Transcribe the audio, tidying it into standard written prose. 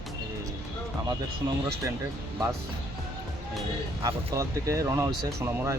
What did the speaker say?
আমাদের সোনামুড়া স্ট্যান্ডের বাস আগরতলার থেকে রওনা হয়েছে সোনামুড়া।